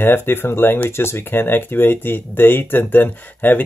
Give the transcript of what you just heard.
Have different languages. We can activate the date and then have it.